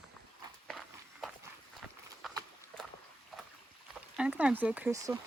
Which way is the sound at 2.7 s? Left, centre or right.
Centre.